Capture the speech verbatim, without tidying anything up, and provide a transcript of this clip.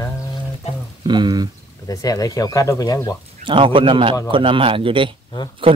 อืม แต่แซ่บได้เขียวกัดได้ไปยังบ่ เอาคนน้ำหมากคนน้ำหมากอยู่ดิ คน